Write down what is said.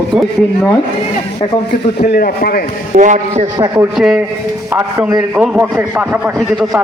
দিন নয়, এখন কিন্তু ছেলেরা পারে। ওয়ার্ড চেষ্টা করছে 8 নংয়ের গোল বক্সের পাশাপাশি কিন্তু তার।